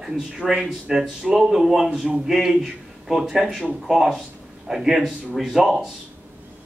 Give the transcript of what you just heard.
Constraints that slow the ones who gauge potential cost against results.